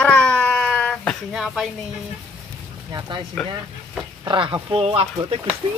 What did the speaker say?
Tara, isinya apa ini? Nyata isinya trafo abote Gusti.